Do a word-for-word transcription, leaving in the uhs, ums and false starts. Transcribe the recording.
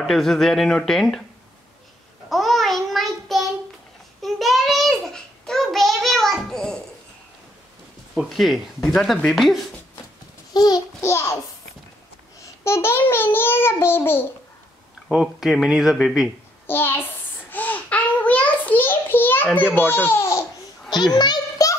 What else is there in your tent? Oh, in my tent there is two baby bottles. Okay, these are the babies? Yes. Today Minnie is a baby. Okay, Minnie is a baby. Yes. And we'll sleep here And their today. bottles. In my tent.